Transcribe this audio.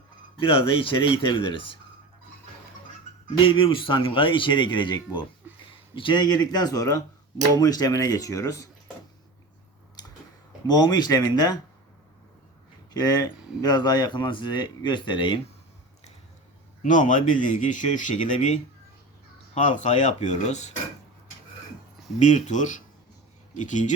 Biraz da içeri itebiliriz. 1-1,5 santim kadar içeri girecek bu. İçeri girdikten sonra boğma işlemine geçiyoruz. Boğma işleminde şöyle biraz daha yakından size göstereyim. Normal bildiğiniz gibi şöyle şu şekilde bir halka yapıyoruz. Bir tur, ikinci.